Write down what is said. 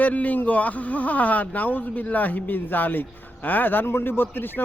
লিঙ্গ, আহা, নাউজুবিল্লাহি মিন জালিক। হ্যাঁ, ধানমন্ডি 32।